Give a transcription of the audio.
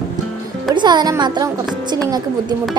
ഒരു സാധനം മാത്രം കുറച്ച് നിങ്ങൾക്ക് ബുദ്ധിമുട്ടാണ്.